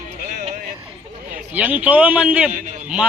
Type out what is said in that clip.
ఎంతోమంది.